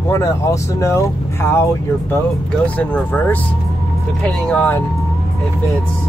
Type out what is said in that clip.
Want to also know how your boat goes in reverse, depending on if it's